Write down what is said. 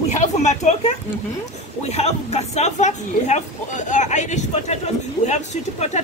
We have matoke, we have cassava, we have Irish potatoes, we have sweet potatoes.